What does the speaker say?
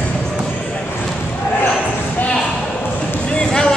Jeez, how